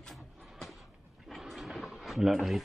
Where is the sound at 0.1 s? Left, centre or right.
Centre.